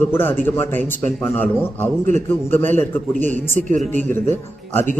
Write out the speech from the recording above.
கூட அதிகமாக time spend பண்ணாலும் அவங்களுக்கு உங்க மேல இருக்கக்கூடிய இன்செக்யூரிட்டிங்கிறது அதிகம்.